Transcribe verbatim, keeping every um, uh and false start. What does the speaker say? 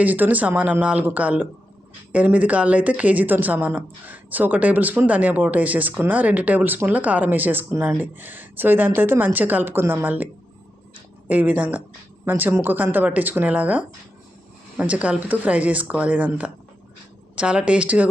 కేజీతోని సమానం నాలుగు కాళ్ళు, ఎనిమిది కాళ్ళు అయితే కేజీతో సమానం. సో ఒక టేబుల్ స్పూన్ ధనియా పౌడర్ వేసేసుకున్నా, రెండు టేబుల్ స్పూన్ల కారం వేసేసుకున్నా అండి. సో ఇదంతా అయితే మంచిగా కలుపుకుందాం మళ్ళీ ఈ విధంగా మంచిగా ముక్కకంతా పట్టించుకునేలాగా మంచిగా కలుపుతూ ఫ్రై చేసుకోవాలి. ఇదంతా చాలా టేస్టీగా.